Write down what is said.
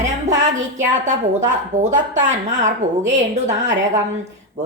ഭാഗിക്കാത്ത പൂതത്താന്മാർ പോകേണ്ടു നാരകം.